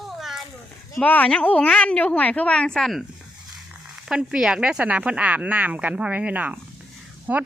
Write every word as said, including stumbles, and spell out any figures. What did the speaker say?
บ่ยังอู้งานอยู่ห่วยคือวางสั้น เพิ่นเปียกได้สนะเพิ่นอาบน้ำกันพ่อแม่พี่น้อง หด